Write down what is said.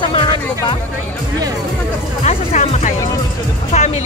Samahan mo ba? Yes. Ah, sasama kayo? Family?